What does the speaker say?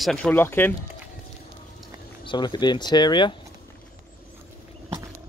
Central locking. Let's have a look at the interior.